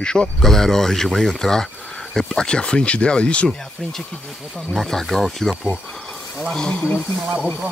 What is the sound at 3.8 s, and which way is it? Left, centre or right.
Speech, centre.